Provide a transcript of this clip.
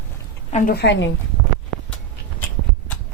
আমি তো খাইনি।